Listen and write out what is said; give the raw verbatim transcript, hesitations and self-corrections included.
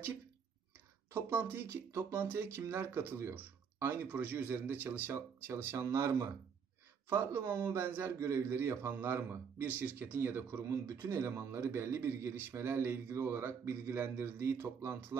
Ekip, toplantıyı, toplantıya kimler katılıyor? Aynı proje üzerinde çalışan, çalışanlar mı? Farklı ama benzer görevleri yapanlar mı? Bir şirketin ya da kurumun bütün elemanları belli bir gelişmelerle ilgili olarak bilgilendirildiği toplantılar.